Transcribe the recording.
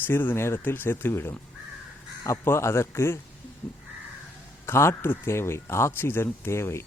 சிறிது நேரத்தில் செத்துவிடும். அப்போ அதற்கு காற்று தேவை, ஆக்சிஜன் தேவை.